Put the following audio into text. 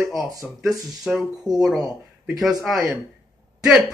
Awesome. This is so cool at all because I am Deadpool.